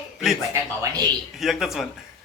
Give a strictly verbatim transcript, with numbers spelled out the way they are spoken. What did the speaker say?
Please. भटक भवानी. एकदाच म्हण.